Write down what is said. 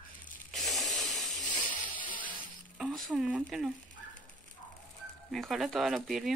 Oh, su máquina. Me jala toda la piel bien.